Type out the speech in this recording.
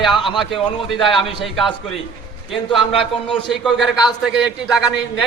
আমাকে অনুমতি দেয়, আমি সেই কাজ করি। কিন্তু আমরা কোনো শিক্ষকের কাছ থেকে একটি টাকা নেই।